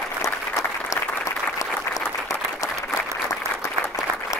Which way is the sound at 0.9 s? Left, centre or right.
Left.